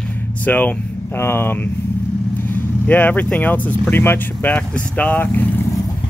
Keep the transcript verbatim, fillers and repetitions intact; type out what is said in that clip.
So, um, yeah, everything else is pretty much back to stock.